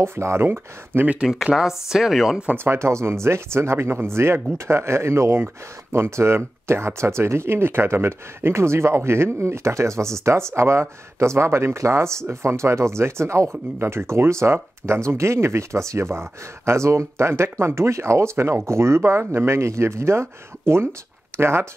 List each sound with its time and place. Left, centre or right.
0.0 s speech: right
1.4 s speech: centre
2.5 s speech: right